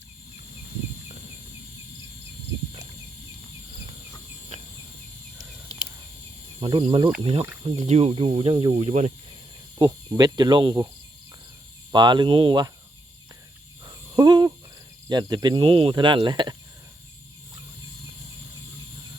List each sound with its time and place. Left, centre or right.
6.6 s speech: right
9.7 s cricket: centre
11.9 s cricket: centre
13.8 s a sound: centre
15.1 s speech: centre